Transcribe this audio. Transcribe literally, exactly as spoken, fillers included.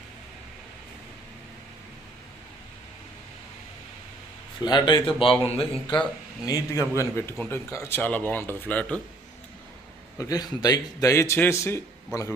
Flat అయితే బాగుంది. ఇంకా నీట్గా కానీ పెట్టుకుంటే ఇంకా చాలా బాగుంటుంది ఫ్లాట్. ఓకే, దయ దయచేసి మనకు.